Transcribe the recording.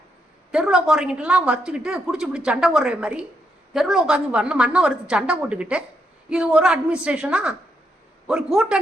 தெருவில் போறவங்கிட்டலாம் வச்சுக்கிட்டு குடிச்சு பிடிச்சி சண்டை போடுற மாதிரி தெருவில் உட்காந்து மண்ணை வறுத்து சண்டை போட்டுக்கிட்டு இது ஒரு அட்மினிஸ்ட்ரேஷனா? ஒரு கூட்ட.